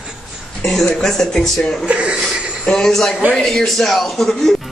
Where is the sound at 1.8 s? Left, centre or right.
Right.